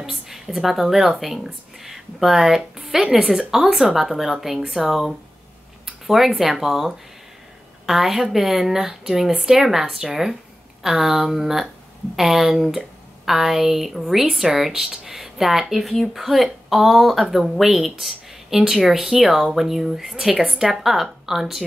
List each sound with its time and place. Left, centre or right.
0.1 s speech: centre
5.9 s a sound: centre
6.5 s speech: centre